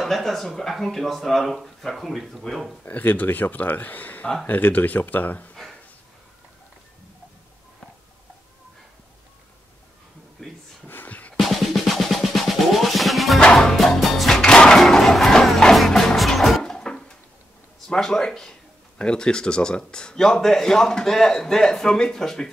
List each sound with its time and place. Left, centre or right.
0.0 s speech: centre
2.9 s speech: left
10.4 s a sound: centre
10.9 s a sound: left
11.3 s drum: centre
13.4 s music: centre
14.4 s music: centre
16.6 s a sound: centre
17.8 s speech: centre